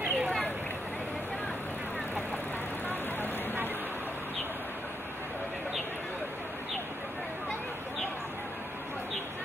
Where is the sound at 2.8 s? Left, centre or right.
Left.